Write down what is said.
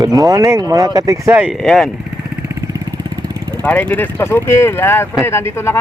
Good morning mga katiksay. Ayan. Pare Dennis Pasupil. Ah, pre, nandito na kami.